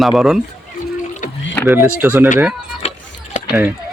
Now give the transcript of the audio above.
Navaran rail স্টেশনের। এই।